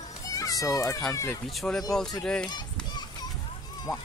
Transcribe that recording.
So I can't play beach volleyball today.